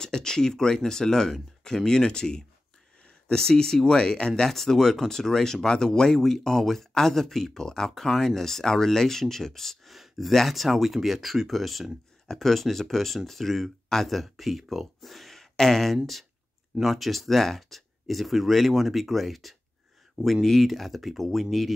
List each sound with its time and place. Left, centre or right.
0.0 s speech: centre
20.4 s speech: centre